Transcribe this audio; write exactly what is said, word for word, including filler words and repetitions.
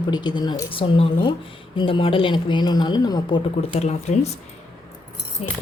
பிடிக்குதுன்னு சொன்னாலும், இந்த மாடல் எனக்கு வேணும்னாலும் நம்ம போட்டு கொடுத்துடலாம் ஃப்ரெண்ட்ஸ்.